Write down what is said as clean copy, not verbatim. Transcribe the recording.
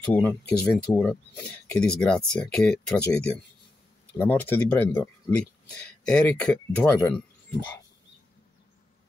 Sfortuna, che sventura, che disgrazia, che tragedia. La morte di Brandon Lee. Eric Draven. Boh.